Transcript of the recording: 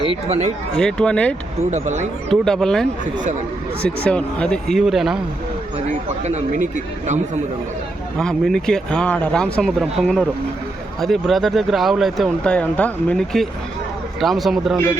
818. 818. 299. 299. 67. 67. అది ఈ ఊరేనా? అది పక్కన మినికి రామసముద్రంలో. మినికి, ఆడ రామసముద్రం పుంగనూరు. అది బ్రదర్ దగ్గర ఆవులు అయితే ఉంటాయంట మినికి రామసముద్రం దగ్గర.